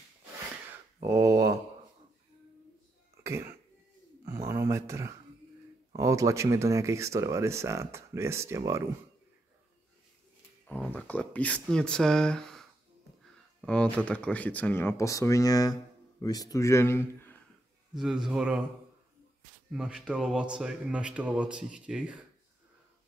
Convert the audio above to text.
O, a taky manometr. O, tlačí mi to nějakých 190, 200 barů. O, takhle pístnice. O, to je takhle chycený na pasovině, vystužený ze zhora naštelovacích těch.